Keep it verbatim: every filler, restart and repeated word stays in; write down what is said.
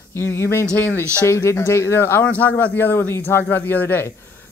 You you maintain that Shay didn't take. No, I want to talk about the other one that you talked about the other day.